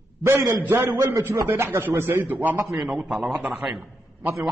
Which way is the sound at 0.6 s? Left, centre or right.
Right.